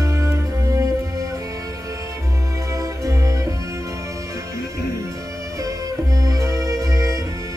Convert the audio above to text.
(no speech)